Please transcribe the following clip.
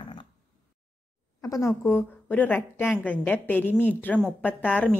അപ്പോൾ നോക്കൂ, ഒരു റെക്റ്റാങ്കിളിന്റെ പെരിമീറ്റർ 36.